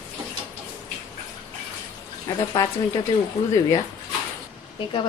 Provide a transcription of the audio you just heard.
आता 5 मिनटं ते उकळू देऊया. एका.